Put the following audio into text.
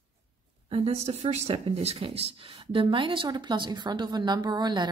And that's the first step in this case. The minus or the plus in front of a number or a letter.